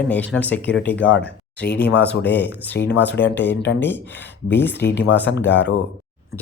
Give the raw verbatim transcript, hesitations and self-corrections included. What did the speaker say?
National security guard శ్రీనివాసుడే. శ్రీనివాసుడే అంటే ఏంటండి? B Srinivasan గారు.